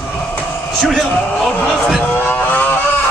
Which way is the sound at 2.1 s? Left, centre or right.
Left.